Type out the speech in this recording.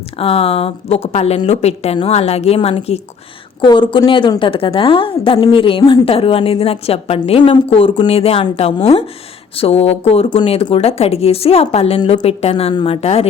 ఒక పళ్ళెంలో పెట్టాను. అలాగే మనకి కోరుకునేది ఉంటుంది కదా, దాన్ని మీరు ఏమంటారు అనేది నాకు చెప్పండి. మేము కోరుకునేదే అంటాము. సో కోరుకునేది కూడా కడిగేసి ఆ పళ్ళెంలో పెట్టాను అనమాట.